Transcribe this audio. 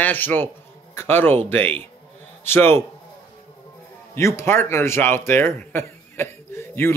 National Cuddle Day. So, you partners out there, you